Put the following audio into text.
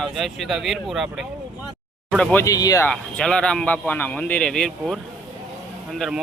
જય સીધા વીરપુર. આપણે પહોંચી ગયા જલારામ બાપાના મંદિરે વીરપુર અંદર.